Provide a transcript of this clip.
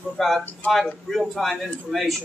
Provide the pilot real-time information.